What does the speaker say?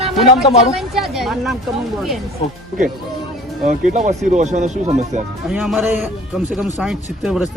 શું નામ તમારું? મારું નામ કમલબેન. ઓકે, કેટલા વર્ષથી રહો છો અને શું સમસ્યા છે? અહીંયા અમારે કમસે કમ 60-70 વર્ષ.